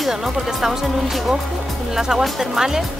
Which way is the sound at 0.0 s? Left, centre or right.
Centre.